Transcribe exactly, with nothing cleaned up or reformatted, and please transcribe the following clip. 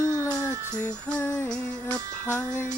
และจะให้อภัย